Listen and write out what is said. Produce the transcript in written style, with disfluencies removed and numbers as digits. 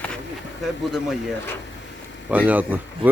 Хай буде моє. Понятно. Ви